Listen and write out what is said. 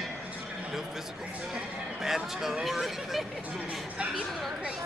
No physical flaw? Bad toe or anything? My feet a little crazy.